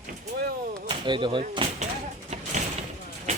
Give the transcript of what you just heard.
এই দেখুন।